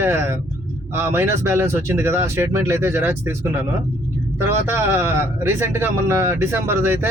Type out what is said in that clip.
Minus balance వచ్చింది కదా, ఆ స్టేట్మెంట్లు అయితే జెరాక్స్ తీసుకున్నాను. తర్వాత రీసెంట్గా మొన్న డిసెంబర్ది అయితే.